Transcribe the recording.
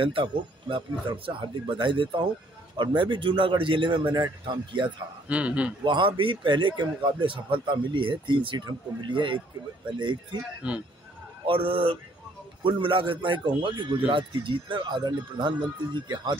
जनता को मैं अपनी तरफ से हार्दिक बधाई देता हूं। और मैं भी जूनागढ़ जिले में मैंने काम किया था, वहां भी पहले के मुकाबले सफलता मिली है। 3 सीट हमको मिली है, एक पहले एक थी। और कुल मिलाकर इतना ही कहूँगा कि गुजरात की जीत में आदरणीय प्रधानमंत्री जी के हाथ।